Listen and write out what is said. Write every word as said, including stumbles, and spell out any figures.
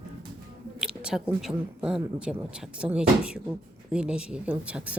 자궁경부암 이제 뭐 작성해 주시고 위내시경 작성.